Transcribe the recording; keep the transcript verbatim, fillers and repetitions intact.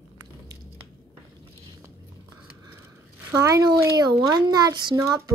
Finally, one that's not